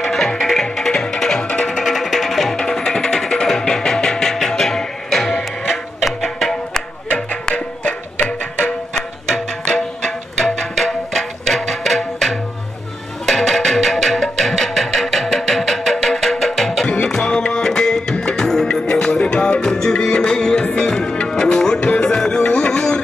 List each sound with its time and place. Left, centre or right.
0.0 s music: centre
8.2 s music: left
10.0 s music: centre